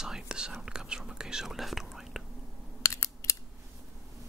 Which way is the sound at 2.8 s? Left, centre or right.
Left.